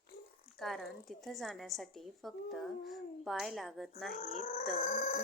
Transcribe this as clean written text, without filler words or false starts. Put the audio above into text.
कारण तिथं जाण्यासाठी फक्त पाय लागत नाहीत तर.